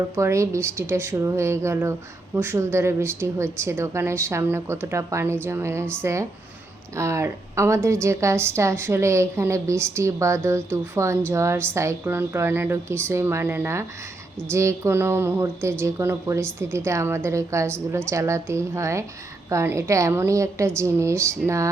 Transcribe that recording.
পরেই বৃষ্টিটা শুরু হয়ে গেল। মুষলধারে বৃষ্টি হচ্ছে, দোকানের সামনে কতটা পানি জমে গেছে। আর আমাদের যে কাজটা আসলে এখানে বৃষ্টি, বাদল, তুফান, ঝড়, সাইক্লোন, টর্নেডো কিছুই মানে না। যে কোনো মুহূর্তে যে কোনো পরিস্থিতিতে আমাদের এই কাজগুলো চালাতেই হয়, কারণ এটা এমনই একটা জিনিস না।